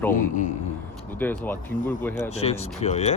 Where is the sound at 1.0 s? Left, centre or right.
Centre.